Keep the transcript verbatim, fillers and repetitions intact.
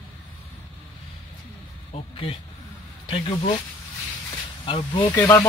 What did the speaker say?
Okay, thank you bro. আৰু ব্ৰ'ক এইবাৰ।